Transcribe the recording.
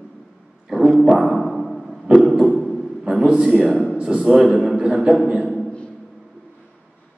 rupa bentuk manusia sesuai dengan kehendaknya.